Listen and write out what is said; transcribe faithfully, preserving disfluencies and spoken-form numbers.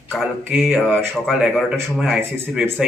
কালকে আহ, সকাল এগারোটার সময় আইসিএসসির ওয়েবসাইট।